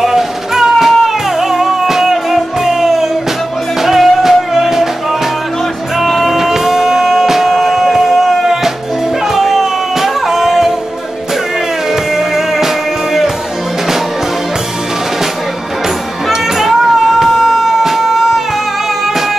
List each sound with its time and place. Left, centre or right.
0.0 s music: centre
5.9 s music: centre
11.9 s music: centre
16.3 s music: centre